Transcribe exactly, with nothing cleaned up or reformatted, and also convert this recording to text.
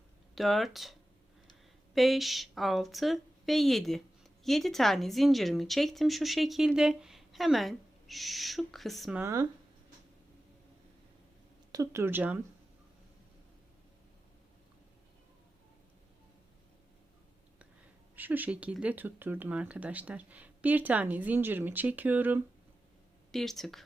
dört, beş, altı ve yedi. yedi tane zincirimi çektim şu şekilde. Hemen şu kısma tutturacağım. Şu şekilde tutturdum arkadaşlar. Bir tane zincirimi çekiyorum. Bir tık.